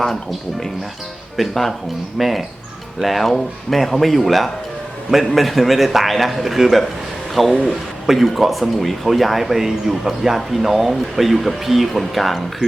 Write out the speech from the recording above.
บ้านของผมเองนะ เป็นบ้านของแม่ แล้วแม่เขาไม่อยู่แล้ว ไม่ได้ตายนะ คือแบบเขาไปอยู่เกาะสมุยเขาย้ายไปอยู่กับญาติพี่น้อง ไปอยู่กับพี่คนกลางคือ